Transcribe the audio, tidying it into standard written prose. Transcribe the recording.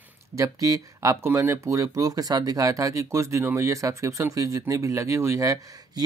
जबकि आपको मैंने पूरे प्रूफ के साथ दिखाया था कि कुछ दिनों में ये सब्सक्रिप्शन फीस जितनी भी लगी हुई है ये।